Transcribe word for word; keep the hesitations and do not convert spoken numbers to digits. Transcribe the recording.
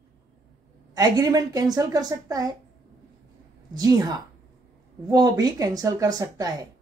Agreement cancel कर सकता है? जी हां, वह भी कैंसिल कर सकता है।